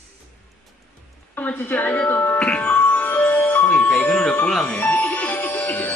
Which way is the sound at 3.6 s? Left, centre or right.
Left.